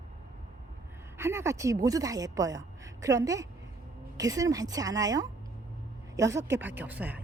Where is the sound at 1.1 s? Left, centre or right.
Centre.